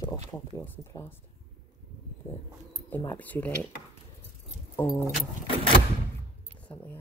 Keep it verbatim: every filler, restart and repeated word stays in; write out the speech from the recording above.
Or copy or some plaster. But it might be too late. Or something.